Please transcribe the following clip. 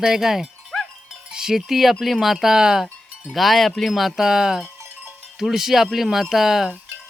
आहे काय? शेती आपली माता, गाय आपली माता, तुळशी आपली माता.